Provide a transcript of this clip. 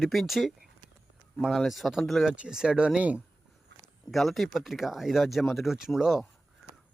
విడిపించి మనల్ని స్వతంత్రులుగా చేశాడు అని గలతీ పత్రిక 5వ అధ్యాయం మొదటి వచనంలో.